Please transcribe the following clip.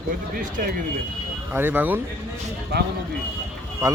20 টাকা কেজি। আর এই বাগুন? বাগুন 20।